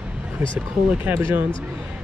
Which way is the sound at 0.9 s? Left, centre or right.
Right.